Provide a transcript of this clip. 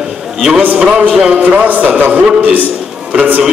Його справжня окраса та гордість – працьовиті.